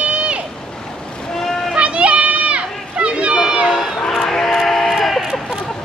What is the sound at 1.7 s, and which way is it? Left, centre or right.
Children playing, right.